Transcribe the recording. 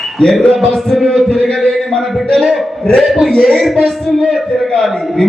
ఎర్ర బస్సులో తిరగలేని మన బిడ్డలు రేపు ఎయిర్ బస్సుల్లో తిరగాలి.